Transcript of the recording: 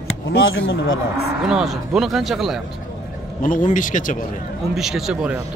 G'unojin buni bolasi. G'unojin. Buni qancha qilyapti? Buni 15 gacha boryapti. 15 gacha boryapti.